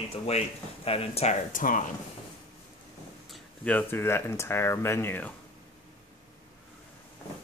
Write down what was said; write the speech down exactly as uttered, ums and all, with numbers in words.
Need to wait that entire time to go through that entire menu.